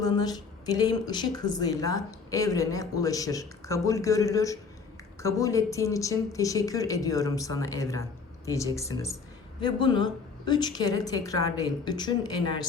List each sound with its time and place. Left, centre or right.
0.0 s a woman's voice: centre